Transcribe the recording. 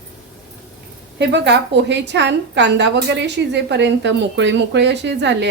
हे बघा, पोहे छान कांदा वगैरे शिजेपर्यंत मोकळे मोकळे असे झाले.